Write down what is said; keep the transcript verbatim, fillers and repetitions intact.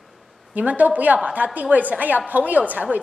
你们都不要把它定位成，哎呀，朋友才会。